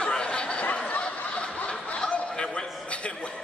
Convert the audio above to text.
And